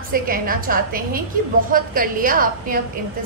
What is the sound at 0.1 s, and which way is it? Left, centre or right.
A woman's voice, right.